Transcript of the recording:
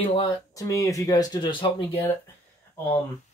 A lot to me if you guys could just help me get it.